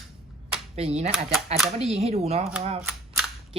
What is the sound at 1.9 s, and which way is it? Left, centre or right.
Speech, centre.